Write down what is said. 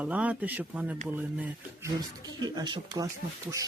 Салати, щоб вони були не жорсткі, а щоб класно.